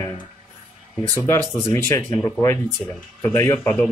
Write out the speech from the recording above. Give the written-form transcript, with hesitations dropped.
Государства замечательным руководителям, кто дает подобные.